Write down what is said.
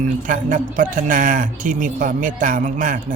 พระนักพัฒนาที่มีความเมตตามากๆนะ